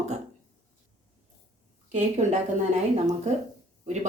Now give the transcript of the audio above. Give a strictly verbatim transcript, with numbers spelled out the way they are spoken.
നോക്കാം. കേക്ക് ഉണ്ടാക്കുന്നതിനായി നമുക്ക് ഒരു.